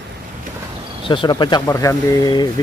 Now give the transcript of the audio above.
Saya sudah pecah, baru saya ambil.